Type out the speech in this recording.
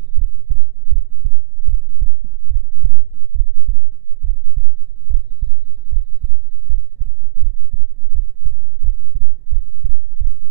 (no speech)